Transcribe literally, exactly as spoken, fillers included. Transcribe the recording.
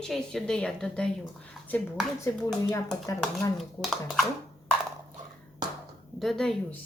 Сюди я додаю цибулю. Цибулю я потерла на мілку терту. Додаю.